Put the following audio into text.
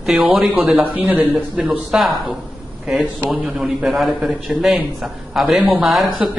teorico della fine dello Stato, che è il sogno neoliberale per eccellenza. Avremo Marx